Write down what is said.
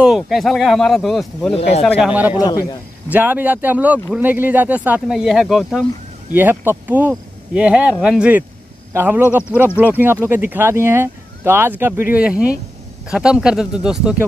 तो कैसा लगा हमारा दोस्त, बोलो कैसा लगा हमारा ब्लॉगिंग? जहाँ भी जाते हैं हम लोग घूमने के लिए जाते हैं, साथ में ये है गौतम, ये है पप्पू, ये है रंजीत। तो हम लोग का पूरा ब्लॉगिंग आप लोग को दिखा दिए हैं। तो आज का वीडियो यहीं ख़त्म कर देते दोस्तों, क्यों।